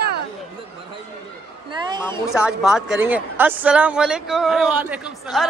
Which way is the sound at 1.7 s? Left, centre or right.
Centre.